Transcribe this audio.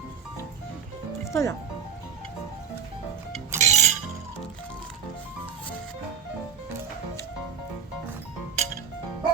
Ito lang.